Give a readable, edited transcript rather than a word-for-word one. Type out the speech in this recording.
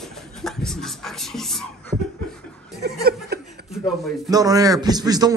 Listen, just actually. Not on air, please, please don't.